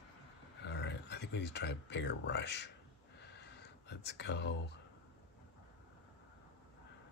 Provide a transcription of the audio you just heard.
All right, I think we need to try a bigger brush. Let's go.